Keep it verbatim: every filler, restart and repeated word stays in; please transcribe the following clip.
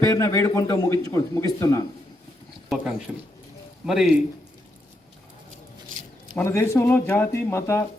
పేరున వేడుకుంటూ ముగించుకు ముగిస్తున్నాను. శుభాకాంక్షలు. మరి మన దేశంలో జాతి, మత.